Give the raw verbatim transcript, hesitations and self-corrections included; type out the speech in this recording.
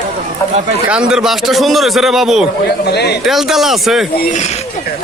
কান্দের বাসটা সুন্দর হয়েছে রে বাবু, তেল তেলা আছে।